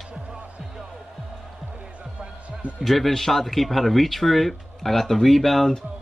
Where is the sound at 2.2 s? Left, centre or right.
Right.